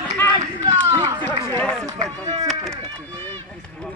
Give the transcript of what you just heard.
Super, super.